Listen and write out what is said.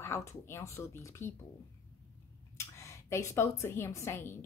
How to answer these people. They spoke to him, saying,